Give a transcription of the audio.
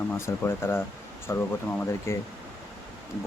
আসার পরে তারা সর্বপ্রথম আমাদেরকে।